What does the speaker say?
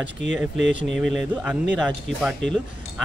రాజకీయ అఫిలియేషన్ ఏమీ లేదు. అన్ని రాజకీయ పార్టీలు.